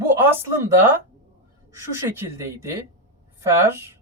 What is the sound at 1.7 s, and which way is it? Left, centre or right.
Speech, centre.